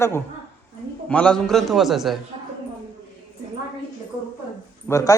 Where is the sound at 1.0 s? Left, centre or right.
Centre.